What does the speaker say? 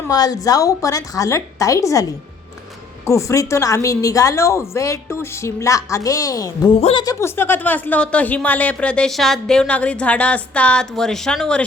मल जाऊपर्यंत हालत टाईट झाली. कुफरीतून आम्ही निघालो, way to Shimla again. भूगोलाच्या पुस्तकात वाचलं होतं, हिमालय प्रदेशात देवनागरी झाडं असतात, वर्षानुवर्ष.